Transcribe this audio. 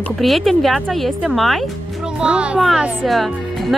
Cu prieteni viața este mai frumoasă.